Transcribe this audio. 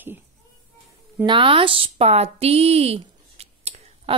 नाशपाती।